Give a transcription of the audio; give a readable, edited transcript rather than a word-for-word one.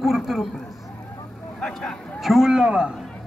Ko'rib turibmiz. Ko'llava.